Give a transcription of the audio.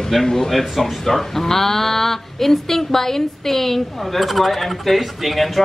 Then we'll add some stock. Ah, instinct ba? Instinct. Oh, that's why I'm tasting and trying.